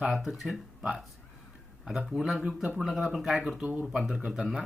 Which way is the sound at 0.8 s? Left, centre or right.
Centre.